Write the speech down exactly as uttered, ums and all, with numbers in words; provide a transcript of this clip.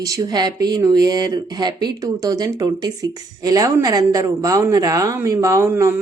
Wish you happy new year, happy two thousand twenty six. ఎలా ఉన్నారు అందరూ? బాగున్నారా? మేము బాగున్నాం.